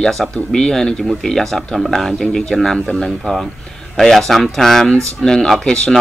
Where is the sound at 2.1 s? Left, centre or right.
Centre.